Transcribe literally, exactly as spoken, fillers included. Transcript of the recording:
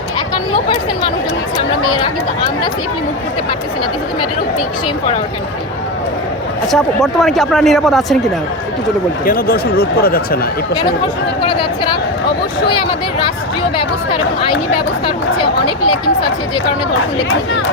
একান্ন পার্সেন্ট মানুষজন হচ্ছে আমরা মেয়েরা, কিন্তু আমরা সেফলি মুভ করতে পারতেছি না। This is a matter of big shame for our country. আচ্ছা আপু, বর্তমানে কি আপনারা নিরাপদ আছেন কিনা একটু যদি বলতেন। কেন ধর্ষণ রোধ করা যাচ্ছে না, এই প্রশ্ন? কেন ধর্ষণ রোধ করা যাচ্ছে না? অবশ্যই আমাদের রাষ্ট্রীয় ব্যবস্থার এবং আইনি ব্যবস্থার হচ্ছে অনেক ল্যাকিংস আছে, যে কারণে ধর্ষণ লেকিং।